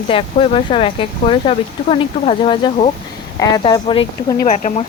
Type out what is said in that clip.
দেখো এবার সব এক এক করে সব একটুখানি একটু ভাজা ভাজা হোক, তারপরে একটুখানি বাটা মশলা।